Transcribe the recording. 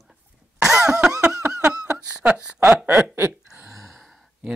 Sorry. You